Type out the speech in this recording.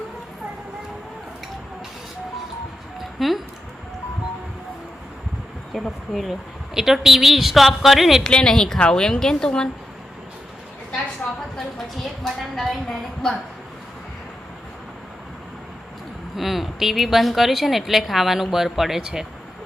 ચલો, ખોઈ. એ તો ટીવી સ્ટોપ કર્યું ને એટલે નહીં ખાવું એમ કે ને તું મને. તાર સ્ટોપ જ કર્યું, પછી એક બટન દબાવીને ડાયરેક્ટ બંધ. ટીવી બંધ કર્યું છે ને એટલે ખાવાનું બર પડે છે.